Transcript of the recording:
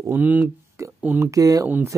उनसे।